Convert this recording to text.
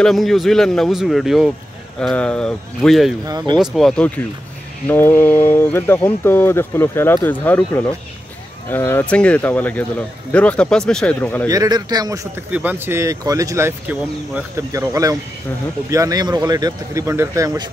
کله موږ یو زوی له نه وځو ویډیو ویایو، خو اوس په واتو کې یو، نو دلته هم ته د خپلو خیالاتو اظهار وکړلو. څنګه یې تا ولګېدلو؟ ډېر وخت پس مې شاید روغلی. یاره ډېر ټایم وشو تقریبا چې کالج لایف کې وم، وخت کې روغلی وم، خو بیا نه یم روغلی، ډېر تقریبا ډېر ټایم وشو.